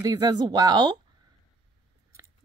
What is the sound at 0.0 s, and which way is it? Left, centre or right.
Speech, right.